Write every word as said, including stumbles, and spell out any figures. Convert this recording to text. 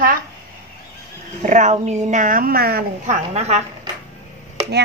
เรามีน้ำมาหนึ่งถังนะคะ